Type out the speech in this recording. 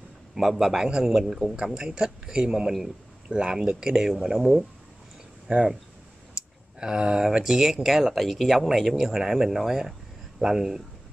Và bản thân mình cũng cảm thấy thích khi mà mình làm được cái điều mà nó muốn ha. Và chỉ ghét cái là tại vì cái giống này giống như hồi nãy mình nói á, là.